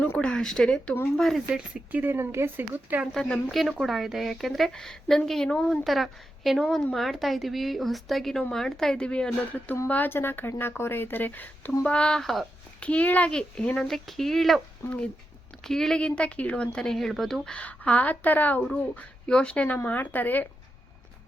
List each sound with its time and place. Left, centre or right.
0.2 s speech: centre
1.5 s speech: centre
1.9 s speech: right
2.1 s speech: right
3.1 s speech: centre
5.8 s a woman's voice: centre; by 11.7 s left
11.8 s a woman's voice: centre
12.8 s a woman's voice: centre
13.8 s speech: centre
14.8 s a woman's voice: centre
15.6 s speech: centre
16.0 s a woman's voice: centre
17.5 s speech: centre